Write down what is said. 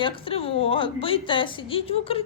Як тривога, як боїтесь, ідіть в укриття.